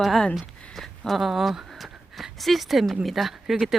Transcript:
시스템입니다. 그렇기 때문에.